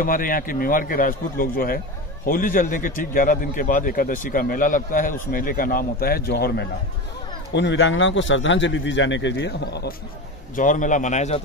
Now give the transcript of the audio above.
हमारे यहाँ के मेवाड़ के राजपूत लोग जो है, होली जलने के ठीक 11 दिन के बाद एकादशी का मेला लगता है। उस मेले का नाम होता है जौहर मेला। उन वीरांगनाओं को श्रद्धांजलि दी जाने के लिए जौहर मेला मनाया जाता है।